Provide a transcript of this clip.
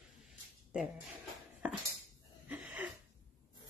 There.